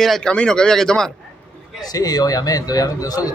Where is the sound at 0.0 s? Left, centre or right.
Centre.